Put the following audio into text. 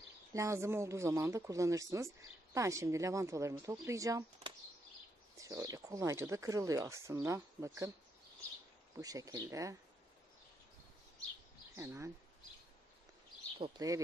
Lazım olduğu zaman da kullanırsınız. Ben şimdi lavantalarımı toplayacağım. Şöyle kolayca da kırılıyor aslında. Bakın bu şekilde hemen toplayabilirim.